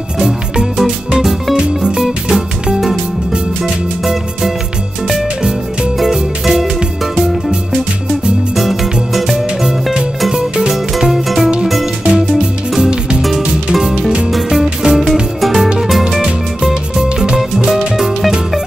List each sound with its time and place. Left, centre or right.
0.2 s music: centre
4.0 s music: centre
6.0 s music: centre
8.5 s music: centre
10.3 s music: right
10.7 s music: centre
12.0 s music: right; by 18.1 s centre